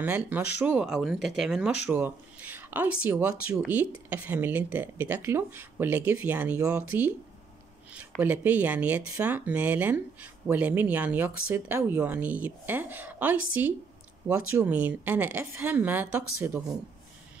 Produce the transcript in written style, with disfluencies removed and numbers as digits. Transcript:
مشروع أو إن أنت تعمل مشروع. I see what you eat، أفهم اللي أنت بتاكله، ولا give يعني يعطي، ولا pay يعني يدفع مالا، ولا mean يعني يقصد أو يعني. يبقى I see what you mean، أنا أفهم ما تقصده.